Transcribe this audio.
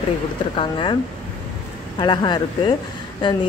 கொடுத்துருக்காங்க. அழகாக இருக்குது.